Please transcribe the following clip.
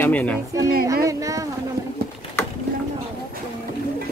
Amena. Si Amena. Amena, ano na.